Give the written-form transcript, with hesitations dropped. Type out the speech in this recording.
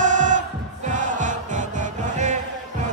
さあ戦え。